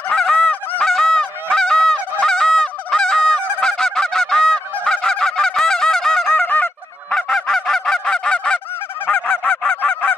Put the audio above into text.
(no speech)